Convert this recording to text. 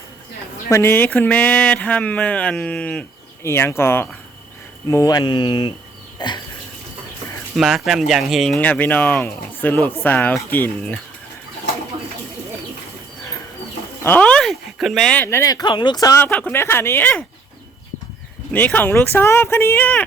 วันนี้คุณแม่ทำอันอีหยังเกาะ หมูอัน หมักน้ำยางหิงค่ะพี่น้อง สู่ลูกสาวกิน โอ้ย คุณแม่ นั่นแหละของลูกชอบค่ะคุณแม่ค่ะเนี่ย นี่ของลูกชอบค่ะเนี่ย